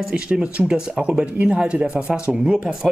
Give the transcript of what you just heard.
Ich stimme zu, dass auch über die Inhalte der Verfassung nur per